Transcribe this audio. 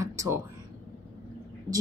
Actor.